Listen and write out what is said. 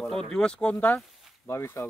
तो दिवस कोणता? 22.